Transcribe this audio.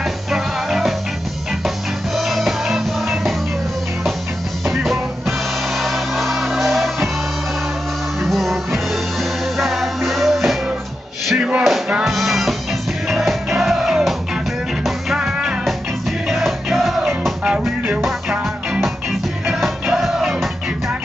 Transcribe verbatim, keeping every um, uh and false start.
She was, she was places I knew. She was mine. I baby was mine. I really want mine.